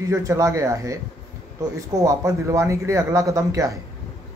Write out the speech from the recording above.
जो चला गया है, तो इसको वापस दिलवाने के लिए अगला कदम क्या है?